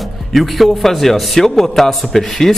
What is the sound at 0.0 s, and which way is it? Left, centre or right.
A man's voice, centre.